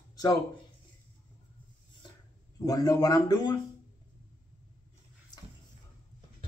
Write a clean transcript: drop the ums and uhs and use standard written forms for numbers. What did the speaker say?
So, you want to know what I'm doing?